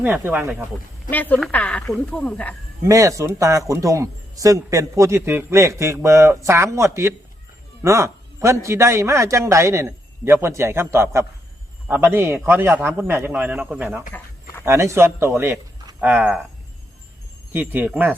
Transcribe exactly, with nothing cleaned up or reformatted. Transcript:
แม่ซื้อวางเลยครับผม แม่สุนตาขุนทุ่มค่ะ แม่สุนตาขุนทุม ซึ่งเป็นผู้ที่ถือเลขถือเบอร์สามงวดติด เนาะเพิ่นจีได้มาจังใดเนี่ยเดี๋ยวเพิ่นสิให้คำตอบครับ อ่าบัดนี้ขออนุญาตถามคุณแม่จังหน่อยนะเนาะคุณแม่เนาะ ค่ะ อ่าในส่วนตัวเลขอ่า ที่ถือมา